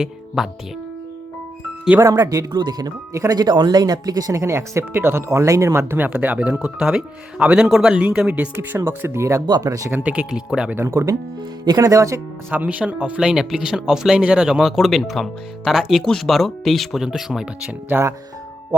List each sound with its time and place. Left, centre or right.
0.4 s speech: centre
2.0 s speech: right
2.5 s speech: right
6.1 s speech: centre
8.8 s speech: right
9.5 s speech: right
9.9 s speech: centre
10.8 s speech: right
12.5 s speech: right
17.8 s speech: right